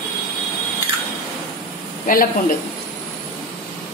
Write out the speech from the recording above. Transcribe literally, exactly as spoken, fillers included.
வெள்ளைப்பூண்டு.